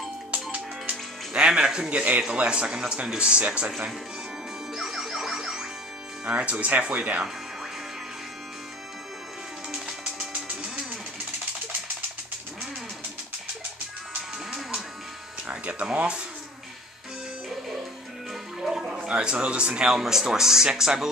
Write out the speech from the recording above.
Damn it, I couldn't get A at the last second. That's going to do 6, I think. Alright, so he's halfway down. Alright, get them off. Alright, so he'll just inhale and restore 6, I believe.